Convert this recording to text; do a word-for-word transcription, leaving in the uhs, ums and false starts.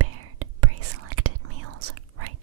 Pre-selected meals right.